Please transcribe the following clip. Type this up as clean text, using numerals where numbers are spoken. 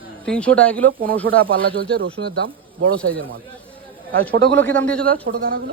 300 টাকা কিলো, 1500 টাকা পাল্লা চলছে রসুনের দাম, বড় সাইজের মাল। আর ছোটোগুলো কী দাম দিয়েছো দাদা? ছোটো দানাগুলো?